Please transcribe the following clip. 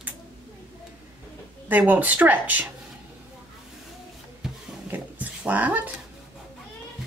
They won't stretch. Get it flat.